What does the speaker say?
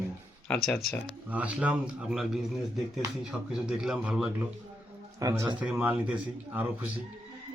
আচ্ছা আচ্ছা। আসলাম, আপনার বিজনেস দেখতেছি, সবকিছু দেখলাম, ভালো লাগলো। আপনার কাছ থেকে মাল নিতেছি, আরো খুশি।